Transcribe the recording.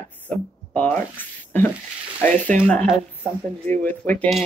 That's a box. I assume that has something to do with Wiccan.